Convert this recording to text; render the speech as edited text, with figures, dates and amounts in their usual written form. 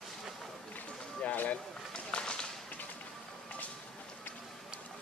យ៉ាឡែន។